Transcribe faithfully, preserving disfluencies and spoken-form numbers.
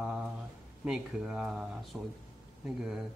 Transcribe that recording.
啊、Mac 啊，所那个。